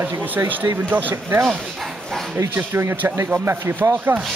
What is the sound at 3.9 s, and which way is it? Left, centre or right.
Speech, right.